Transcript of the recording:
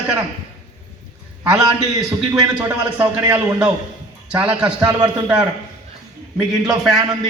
అలాంటి సుఖిపోయిన చోట వాళ్ళకి సౌకర్యాలు ఉండవు, చాలా కష్టాలు పడుతుంటారు. మీకు ఇంట్లో ఫ్యాన్ ఉంది.